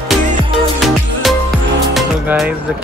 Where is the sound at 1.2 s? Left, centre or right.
Centre.